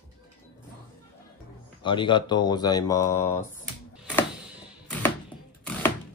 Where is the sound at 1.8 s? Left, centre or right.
Left.